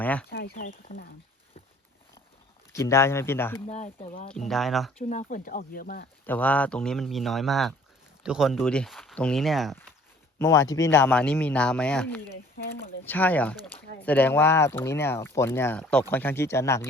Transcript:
ไหมอะ ใช่ใช่ผักขนาม กินได้ใช่ไหมพี่ดา กินได้แต่ว่า กินได้เนาะ ช่วงหน้าฝนจะออกเยอะมาก แต่ว่าตรงนี้มันมีน้อยมาก ทุกคนดูดิ ตรงนี้เนี่ย เมื่อวานที่พี่ดามานี่มีน้ำไหมอะ ไม่มีเลยแห้งหมดเลย ใช่เหรอ ใช่ แสดงว่าตรงนี้เนี่ยฝนเนี่ยตกค่อนข้างที่จะหนัก